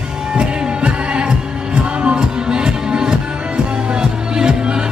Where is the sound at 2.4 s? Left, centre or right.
Right.